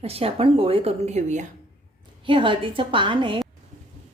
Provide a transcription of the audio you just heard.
असे आपण गोळे करून घेऊया. हे हळदीचं पान आहे.